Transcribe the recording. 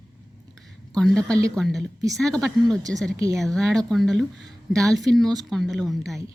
కొండపల్లి కొండలు. విశాఖపట్నంలో వచ్చేసరికి ఎర్రాడ కొండలు, డాల్ఫిన్ నోస్ కొండలు ఉంటాయి.